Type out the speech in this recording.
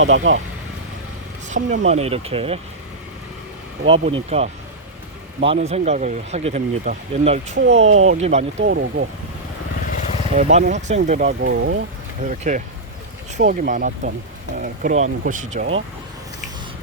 하다가 3년 만에 이렇게 와 보니까 많은 생각을 하게 됩니다. 옛날 추억이 많이 떠오르고 많은 학생들하고 이렇게 추억이 많았던 그러한 곳이죠.